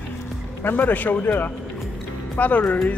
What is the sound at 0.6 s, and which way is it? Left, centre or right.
A man's voice, left.